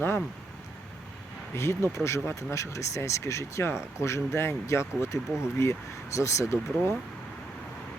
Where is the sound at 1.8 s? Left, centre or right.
Left.